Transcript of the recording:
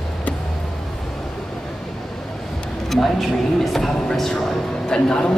My dream is to have a restaurant that not only